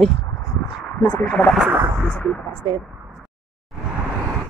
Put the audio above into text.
Nasa pinakababa pa sila. Nasa pinakataas. Pero